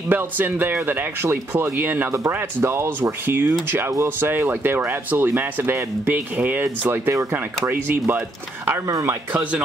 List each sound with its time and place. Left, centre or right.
0.1 s speech: right